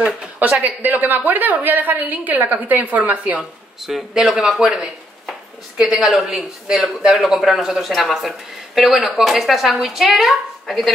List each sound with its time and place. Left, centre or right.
0.4 s a woman's voice: right
3.8 s speech: centre